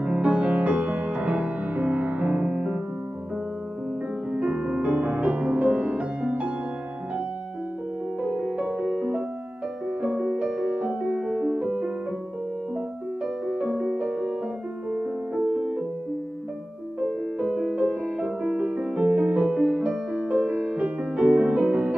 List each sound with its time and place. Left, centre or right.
0.0 s music: centre
4.3 s music: right
8.2 s music: centre
13.5 s music: right
17.4 s music: centre